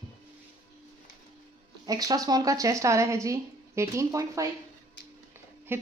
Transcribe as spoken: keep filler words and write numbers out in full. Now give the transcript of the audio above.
Extra small का chest आ रहा है जी eighteen point five.